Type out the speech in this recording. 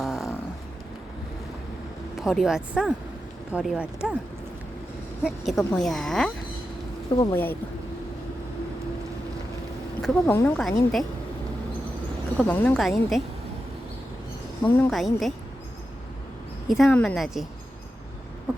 벌이 왔어? 벌이 왔다? 응? 이거 뭐야? 이거 뭐야 이거? 그거 먹는 거 아닌데? 그거 먹는 거 아닌데? 먹는 거 아닌데? 이상한 맛 나지?